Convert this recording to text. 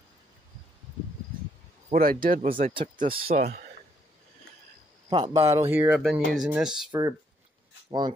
What I did was I took this pop bottle here. I've been using this for a long